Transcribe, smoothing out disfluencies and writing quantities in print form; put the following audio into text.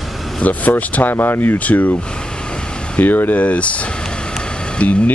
For the first time on YouTube, here it is. The